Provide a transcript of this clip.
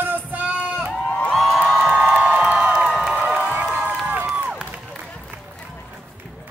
Stop!